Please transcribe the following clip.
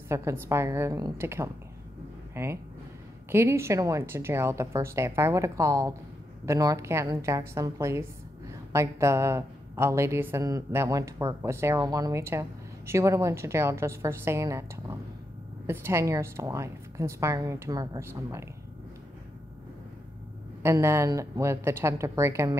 They're conspiring to kill me. Okay? Katie should have went to jail the first day. If I would have called the North Canton Jackson police, like the ladies that went to work with Sarah wanted me to, she would have went to jail just for saying that to them. It's 10 years to life, conspiring to murder somebody. And then with the attempt to break in.